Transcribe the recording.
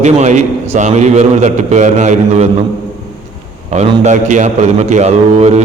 ആദ്യമായി സാമരി വെറും ഒരു തട്ടിപ്പുകാരനായിരുന്നുവെന്നും അവനുണ്ടാക്കിയ ആ പ്രതിമയ്ക്ക് യാതൊരു